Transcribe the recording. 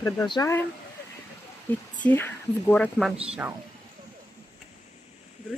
Продолжаем идти в город Моншау.